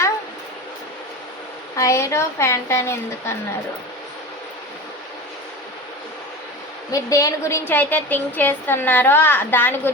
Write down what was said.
హైరోఫాంట్ అని ఎందుకన్నారు? మీరు దేని గురించి అయితే థింక్ చేస్తున్నారో దాని గురించి.